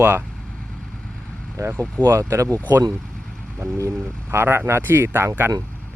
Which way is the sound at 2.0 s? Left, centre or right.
Right.